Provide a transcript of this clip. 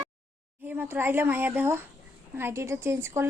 এই মাত্র আইলাম, আইয়া দেখো নাইটিটা চেঞ্জ করলাম।